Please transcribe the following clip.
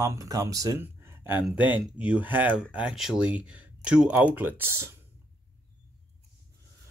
Pump comes in, and then you have actually two outlets.